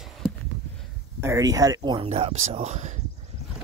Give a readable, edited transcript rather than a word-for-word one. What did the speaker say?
I already had it warmed up, so.